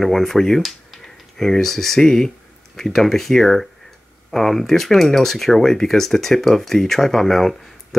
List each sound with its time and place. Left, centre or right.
0.0 s speech: centre